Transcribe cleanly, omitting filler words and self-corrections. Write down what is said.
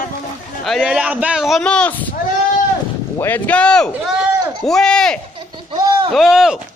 Allez, l'Arban romance. Let's go. Ouais. Oh.